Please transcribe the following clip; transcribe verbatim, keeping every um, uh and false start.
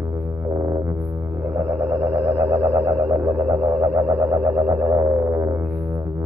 (no speech)